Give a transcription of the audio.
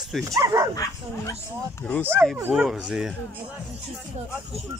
Русские борзые.